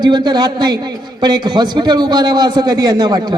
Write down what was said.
जिवंत राहत नाही, पण एक हॉस्पिटल उभा राहावं असं कधी यांना वाटलं.